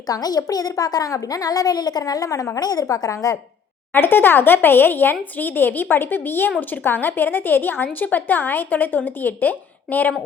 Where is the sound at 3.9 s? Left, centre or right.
Left.